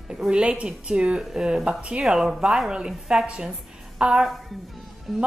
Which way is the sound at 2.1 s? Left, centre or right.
Centre.